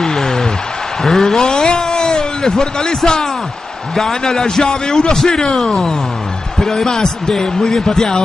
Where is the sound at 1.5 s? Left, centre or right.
Left.